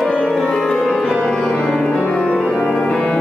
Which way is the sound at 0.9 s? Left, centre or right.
Centre.